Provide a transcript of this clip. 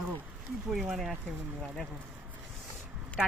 দেখো কি পরিমাণে আছে বন্ধুরা, দেখো।